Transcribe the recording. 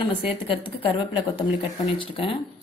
நம்ம சேர்த்துக்கிறதுக்கு கருவேப்பிலை கொத்தமல்லி கட் பண்ணி வச்சுருக்கேன்.